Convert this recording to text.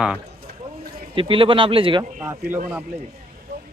हां, ते पिलं पण आपलेच आहे का? हा, पिलं पण आपले.